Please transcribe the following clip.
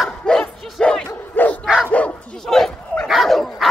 Лес, чужой! Что? Чужой!